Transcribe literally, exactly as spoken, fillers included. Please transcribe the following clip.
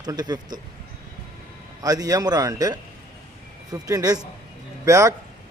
Twenty fifth. అది ఏమురా అంటే fifteen days back.